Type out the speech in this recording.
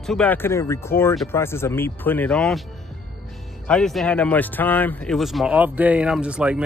Too bad I couldn't record the process of me putting it on. I just didn't have that much time. It was my off day and I'm just like, man,